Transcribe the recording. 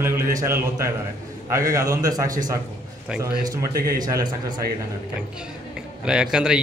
ಇದೇ ಶಾಲೆಯಲ್ಲಿ ಓದ್ತಾ ಇದ್ದಾರೆ. ಹಾಗಾಗಿ ಅದೊಂದೇ ಸಾಕ್ಷಿ ಸಾಕು. ಸೊ ಎಷ್ಟು ಮಟ್ಟಿಗೆ ಈ ಶಾಲೆ ಸಕ್ಸಸ್ ಆಗಿದೆ ಅನ್ನೋದಕ್ಕೆ. Thank you. ಅಲ್ಲ, ಯಾಕಂದರೆ.